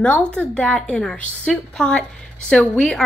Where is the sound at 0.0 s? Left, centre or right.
Left.